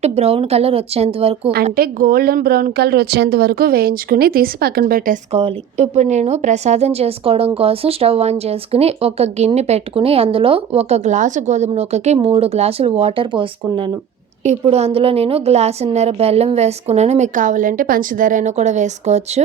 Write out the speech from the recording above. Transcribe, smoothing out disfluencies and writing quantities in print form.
Brown colour వచ్చేంత వరకు, అంటే golden brown colour వచ్చేంత వరకు వేయించుకుని తీసి పక్కన పెట్టేసుకోవాలి. ఇప్పుడు నేను ప్రసాదం చేసుకోవడం కోసం స్టవ్ ఆన్ చేసుకుని ఒక గిన్నె పెట్టుకుని అందులో ఒక గ్లాసు గోధుమ నూకకి 3 గ్లాసులు వాటర్ పోసుకున్నాను. ఇప్పుడు అందులో నేను గ్లాసున్నర బెల్లం వేసుకున్నాను. మీకు కావాలంటే పంచదార అయినా కూడా వేసుకోవచ్చు.